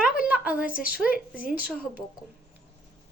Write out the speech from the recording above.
Правильно, але зайшли з іншого боку.